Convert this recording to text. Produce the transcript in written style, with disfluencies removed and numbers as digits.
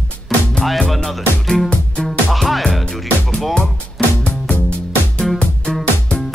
I have another duty, a higher duty to perform.